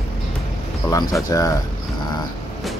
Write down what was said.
Pelan saja. Nah.